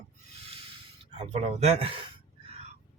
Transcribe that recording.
அவ்வளவுதான்.